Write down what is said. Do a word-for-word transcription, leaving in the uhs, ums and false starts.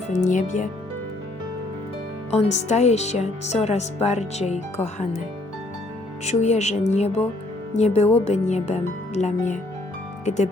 W niebie. On staje się coraz bardziej kochany. Czuję, że niebo nie byłoby niebem dla mnie, gdyby.